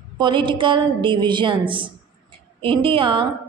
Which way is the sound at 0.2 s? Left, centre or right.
Centre.